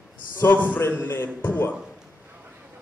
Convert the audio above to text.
Sovereign poor.